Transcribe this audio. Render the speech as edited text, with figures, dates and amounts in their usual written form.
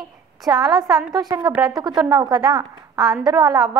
చాలా సంతోషంగా బ్రతుకుతున్నావు కదా, అందరూ అలా.